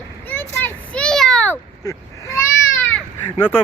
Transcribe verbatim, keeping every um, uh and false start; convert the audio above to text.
Tutaj see you! No to.